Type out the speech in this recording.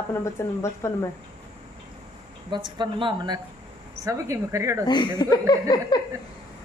अपने बचपन में? बचपन में हमने सब किमे करेड़ो।